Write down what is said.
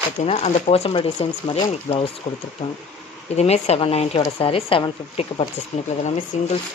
பார்த்தீங்கன்னா அந்த போச்சம்பள்ளி டிசைன்ஸ் மாதிரியே உங்களுக்கு ப்ளவுஸ் கொடுத்துருப்பாங்க. இதுவுமே 790யோட சாரீ 750க்கு பர்ச்சேஸ் பண்ணிக்கலாம். இது எல்லாமே சிங்கிள்.